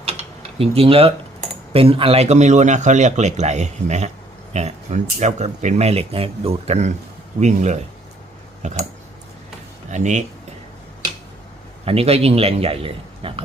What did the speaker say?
จริงๆแล้วเป็นอะไรก็ไม่รู้นะเขาเรียกเหล็กไหลเห็นไหมฮะ แล้วก็เป็นแม่เหล็กนะดูดกันวิ่งเลย นะครับ อันนี้ก็ยิ่งแรงใหญ่เลยนะครับ